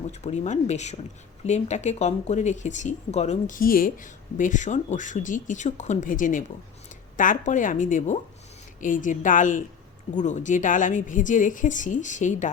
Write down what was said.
পরিমাণ বেসন। ফ্লেমটাকে কম করে রেখেছি। গরম ঘিয়ে বেসন ও সুজি কিছুক্ষণ ভেজে নেব। তারপরে আমি দেব এই যে ডাল গুঁড়ো, যে ডাল আমি ভেজে রেখেছি সেই ডাল।